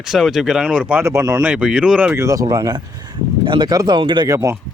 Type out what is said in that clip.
Extra வச்சு விற்கிறாங்கன்னு ஒரு பாட்டு பண்ணோன்னே இப்போ 20 ரூபா விற்கிறதா சொல்கிறாங்க. அந்த கருத்தை அவங்ககிட்ட கேட்போம்.